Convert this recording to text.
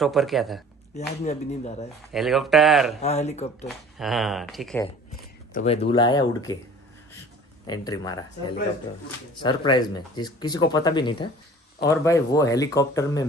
Topper क्या था? याद नहीं, अभी नींद आ रहा है। हेलीकॉप्टर। हाँ हेलीकॉप्टर। हाँ ठीक है। तो भाई दूल्हा आया उड़ के, एंट्री मारा हेलीकॉप्टर सरप्राइज में, जिस किसी को पता भी नहीं था। और भाई वो हेलीकॉप्टर में।